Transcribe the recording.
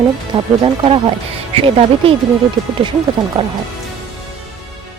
তা প্রদান করা হয়, সে দাবিতে এই দিনের এই ডেপুটেশন প্রদান করা হয়।